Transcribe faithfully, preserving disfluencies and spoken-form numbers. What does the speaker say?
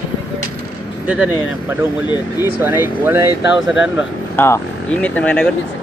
Dito na yun, padungol yun. Is, wala wala yung tao sa daan ba? Ah. Init na mga nagod.